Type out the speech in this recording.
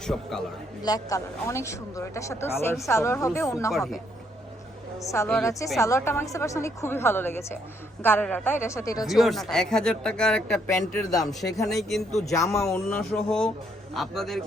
সব colour. Black colour অনেক সুন্দর। এটার সাথেও সেম সালোয়ার হবে, ওড়না হবে। সালোয়ার আছে। সালোয়ারটা আমার কাছে পার্সোনালি খুবই ভালো লেগেছে, গারারাটা। এটার সাথে এটা হচ্ছে ওড়নাটা। 1000 টাকার একটা প্যান্টের দাম, সেখানেই কিন্তু জামা ওড়না সহ আপনাদের।